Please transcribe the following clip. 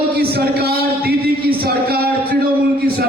की सरकार, दीदी की सरकार, तृणमूल की सरकार।